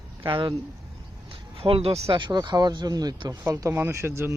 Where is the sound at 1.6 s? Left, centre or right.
Right.